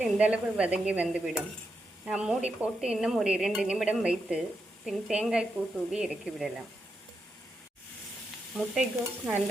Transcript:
இந்த அளவு வதங்கி வந்துவிடும். நாம் மூடி போட்டு இன்னும் ஒரு 2 நிமிடம் வைத்து பின் தேங்காய் பூ தூவி இறக்கிவிடலாம். முட்டைகோஸ்.